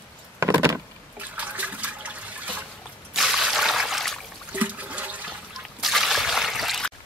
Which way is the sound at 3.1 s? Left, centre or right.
Centre.